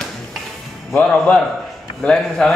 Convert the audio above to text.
Gua robber, Glenn misalnya.